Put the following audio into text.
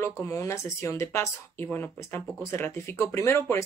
Como una cesión de paso. Y bueno, pues tampoco se ratificó. Primero por